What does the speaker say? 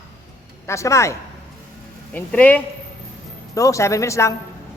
Taas kamay. In 3, 2, 7 minutes lang.